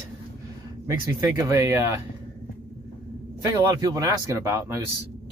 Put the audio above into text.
Makes me think of a thing a lot of people have been asking about, and I was